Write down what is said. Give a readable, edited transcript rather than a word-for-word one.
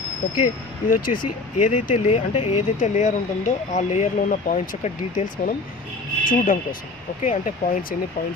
Okay, ఇది వచ్చేసి ఏదైతే లేయర్ ఉంటుందో ఆ లేయర్లో ఉన్న పాయింట్స్ యొక్క డీటెయిల్స్ మనం చూడడం కోసం. ఓకే, అంటే పాయింట్స్ ఎన్ని పాయింట్స్.